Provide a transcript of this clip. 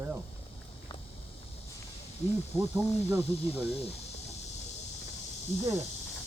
이 보통리 저수지를 이게.